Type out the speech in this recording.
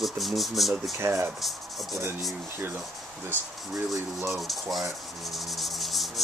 With the movement of the cab. And then you hear this really low, quiet.